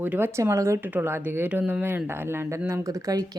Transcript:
ഒരു പച്ചമുളക് ഇട്ടിട്ടുള്ളൂ, അധികം എരിവൊന്നും വേണ്ട, അല്ലാണ്ട് തന്നെ നമുക്കിത് കഴിക്കാൻ.